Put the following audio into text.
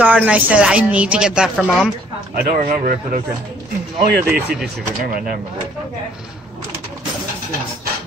And I said I need to get that for Mom. I don't remember it, but okay. Oh yeah, the AC/DC shirt. Never mind, I remember it.